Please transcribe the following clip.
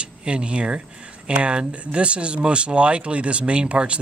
In here, and this is most likely this main part's